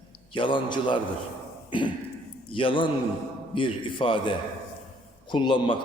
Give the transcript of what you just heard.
Yalancılardır. Yalan bir ifade kullanmak.